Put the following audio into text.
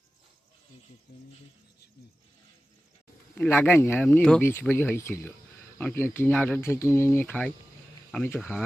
লাগাইনি, এমনি তো? বীজ বলি হয়েছিল। আমি কিনারে থেকে কিনে নিয়ে খাই, আমি তো খাই।